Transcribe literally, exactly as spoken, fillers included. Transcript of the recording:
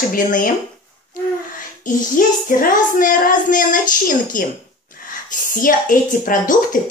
Блины. И есть разные-разные начинки. Все эти продукты.